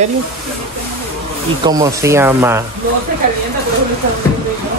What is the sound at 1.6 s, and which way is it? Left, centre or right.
Speech, centre.